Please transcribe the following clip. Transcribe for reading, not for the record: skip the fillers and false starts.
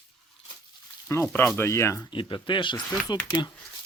Ну, правда, є і 5, 6 зубки.